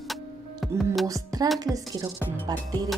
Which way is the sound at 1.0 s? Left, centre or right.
Centre.